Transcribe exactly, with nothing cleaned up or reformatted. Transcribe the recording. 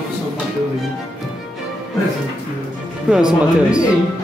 Sou o Matheus aqui. Mas, Professor Matheus.